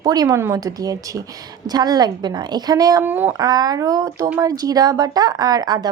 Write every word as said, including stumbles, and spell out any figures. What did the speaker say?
পরিমাণ মতো দিয়েছি, ঝাল লাগবে না। এখানে আম্মু আরও তোমার জিরা বাটা আর আদা।